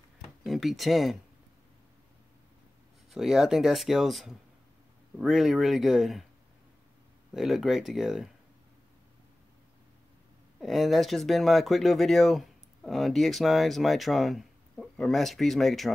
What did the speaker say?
MP10. So yeah, I think that scales really, really good. They look great together. And that's just been my quick little video on DX9's Mitron, or Masterpiece Megatron.